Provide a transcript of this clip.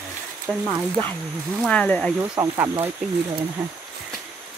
ต้นไม้ใหญ่มากๆเลยอายุ200-300 ปีเลยนะคะ